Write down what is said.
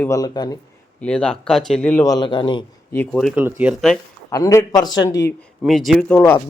వల్ల కానీ లేదా అక్క చెల్లెళ్ళ వల్ల కానీ ఈ కోరికలు తీరుతాయి. 100% మీ జీవితంలో.